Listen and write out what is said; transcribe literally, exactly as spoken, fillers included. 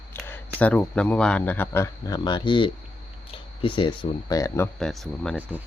สรุปนะเมื่อวานนะครับอ่ะนะครับมาที่ พิเศษ ศูนย์แปด เนาะแปดสิบ มาในตัว